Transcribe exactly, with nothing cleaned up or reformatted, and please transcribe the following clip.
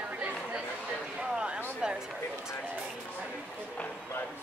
Oh, elevators are open today.